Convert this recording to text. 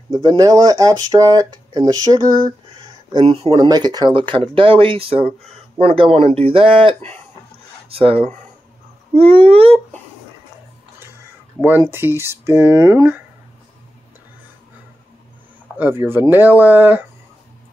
The vanilla abstract and the sugar, and we want to make it kind of look kind of doughy, so we're going to go on and do that. So, whoop, 1 teaspoon of your vanilla.